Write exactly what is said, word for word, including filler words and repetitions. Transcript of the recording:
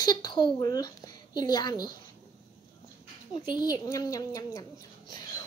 Shit hole. Really yummy. Okay, here. Yum, yum, yum, yum.